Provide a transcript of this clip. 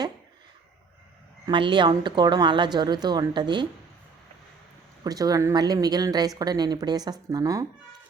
మళ్ళీ అంటుకోవడం అలా జరుగుతూ ఉంటుంది. ఇప్పుడు చూడండి, మళ్ళీ మిగిలిన రైస్ కూడా నేను ఇప్పుడు వేసేస్తున్నాను.